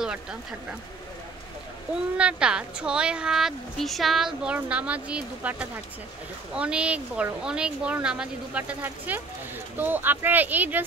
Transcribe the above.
সালোয়ারটা থাকবে। উন্নাটা 6 হাত বিশাল বড় নামাজি দুপাট্টা থাকছে, অনেক বড় অনেক বড় নামাজি দুপাট্টা থাকছে। তো আপনারা এই ড্রেস।